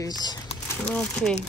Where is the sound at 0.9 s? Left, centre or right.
Centre.